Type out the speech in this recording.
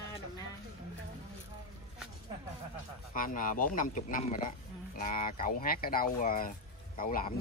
Đồng Nai. Fan là 40-50 năm rồi đó. Là cậu hát ở đâu, cậu làm.